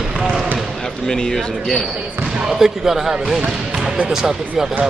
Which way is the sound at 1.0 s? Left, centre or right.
Centre.